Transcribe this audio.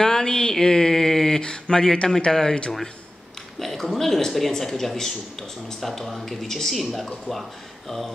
Ma direttamente alla regione. Beh, comunale è un'esperienza che ho già vissuto, sono stato anche vice sindaco qua.